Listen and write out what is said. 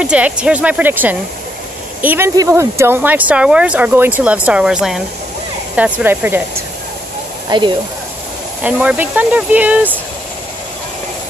Predict, here's my prediction. Even people who don't like Star Wars are going to love Star Wars Land. That's what I predict. I do. And more Big Thunder views.